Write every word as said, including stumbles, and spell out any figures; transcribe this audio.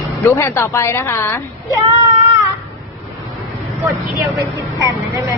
ดูแผ่นต่อไปนะคะ ย่า กดทีเดียวเป็นสิบแผ่นเลยได้ไหม